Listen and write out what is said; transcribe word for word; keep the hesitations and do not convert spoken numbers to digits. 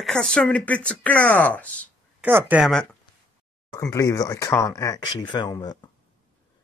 I cut so many bits of glass. God damn it. I can believe that I can't actually film it.